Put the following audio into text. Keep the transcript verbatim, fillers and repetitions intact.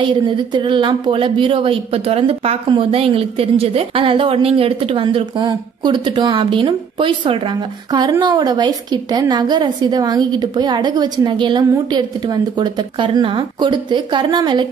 இருந்தது, திருடலாம் போல, பீரோவை இப்ப திறந்து பார்க்கும்போது தான் எங்களுக்கு தெரிஞ்சது, அதனாலதான் உடனே இங்க எடுத்துட்டு வந்திருக்கோம், கொடுத்துட்டோம் அப்படின்னு போய் சொல்றாங்க. கருணாவோட வைஃப் கிட்ட நகை ரசீதை வாங்கிக்கிட்டு போய் அடகு வச்ச நகையெல்லாம் மூட்டை எடுத்துட்டு வந்து கொடுத்த கருணா கொடுத்து கருணா மேல.